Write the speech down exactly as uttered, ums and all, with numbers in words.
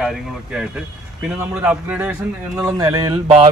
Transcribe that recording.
കാര്യങ്ങളൊക്കെ ആയിട്ട്. പിന്നെ നമ്മളൊരു അപ്ഗ്രേഡേഷൻ എന്നുള്ള നിലയിൽ.